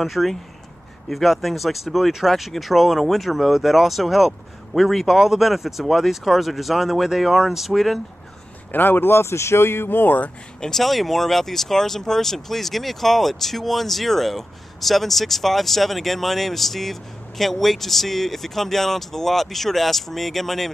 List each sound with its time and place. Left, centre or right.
0.0 s speech: centre
8.7 s speech: left
10.6 s speech: centre